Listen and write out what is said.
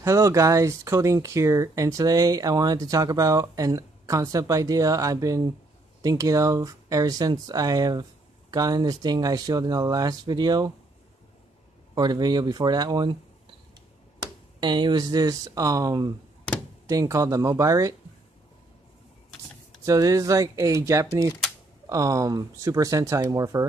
Hello guys, Coding here, and today I wanted to talk about an concept idea I've been thinking of ever since I have gotten this thing I showed in the last video, or the video before that one. And it was this thing called the Mobirate. So this is like a Japanese Super Sentai morpher.